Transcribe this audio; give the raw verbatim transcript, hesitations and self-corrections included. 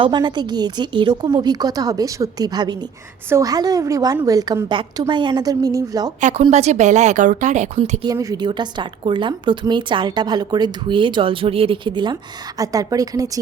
বানাতে গিয়ে যে এরকম অভিজ্ঞতা হবে সত্যি ভাবিনি। So hello everyone, welcome back to my another mini vlog. এখন বাজে বেলা এগারোটা, আর এখন থেকেই আমি ভিডিওটা স্টার্ট করলাম। প্রথমেই চালটা ভালো করে ধুয়ে জল ঝরিয়ে রেখে দিলাম, আর তারপর এখানে।